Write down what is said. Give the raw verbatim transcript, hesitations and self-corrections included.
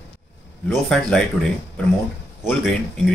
Low fat diet today promote whole grain ingredients.